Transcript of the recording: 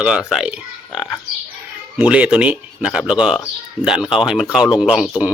แล้วก็ใส่ มูเล่ตัวนี้นะครับ แล้วก็ดันเข้าให้มันเข้าลงร่องตรง